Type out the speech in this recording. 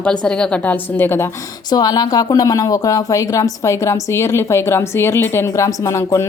కంపల్సరీగా కట్టాల్సిందే కదా. సో అలా కాకుండా మనం ఒక 5 grams 5 grams yearly 5 grams yearly 10 grams మనం కొన్న.